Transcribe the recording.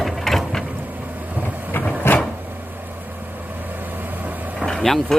ยังฟื